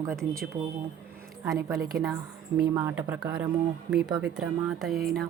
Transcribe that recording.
గతించిపోవు అని పలికిన మీ మాట ప్రకారము మీ పవిత్ర మాత అయిన.